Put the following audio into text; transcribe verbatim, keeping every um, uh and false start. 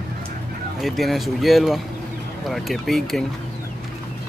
Ahí tienen su hierba para que piquen.